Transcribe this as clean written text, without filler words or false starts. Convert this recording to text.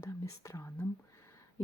Странам.